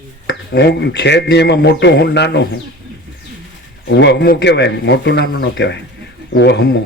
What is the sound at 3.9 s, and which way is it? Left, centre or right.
Speech, left.